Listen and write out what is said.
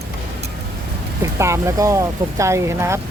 ติดตามแล้วก็สนใจนะครับ